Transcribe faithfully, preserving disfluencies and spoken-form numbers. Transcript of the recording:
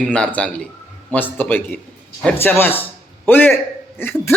चांगली मस्तपैकी. हेट शाबास, हो दे.